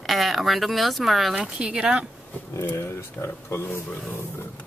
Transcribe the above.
At Arundel Mills, Maryland. Can you get up? Yeah, I just gotta pull over a little bit.